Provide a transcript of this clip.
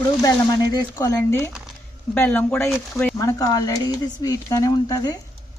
ఇప్పుడు బెల్లం అనేది వేసుకోవాలండి. బెల్లం కూడా ఎక్కువే, మనకు ఆల్రెడీ ఇది స్వీట్గానే ఉంటుంది.